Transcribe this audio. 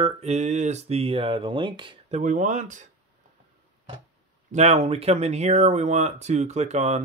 Here is the link that we want. Now, when we come in here, we want to click on